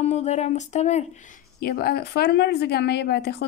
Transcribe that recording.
مضارع مستمر، يبقى farmers جمع، يبقى تاخد.